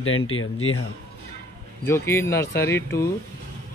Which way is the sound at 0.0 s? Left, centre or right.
Left.